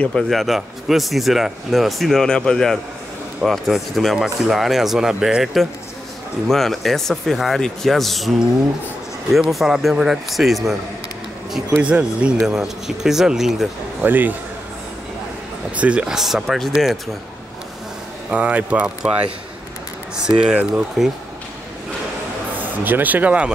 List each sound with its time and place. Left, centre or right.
0.2 s speech: centre
11.8 s speech: centre
14.0 s speech: right
15.7 s speech: centre
16.2 s speech: centre
18.3 s speech: right
20.2 s speech: centre
22.6 s speech: right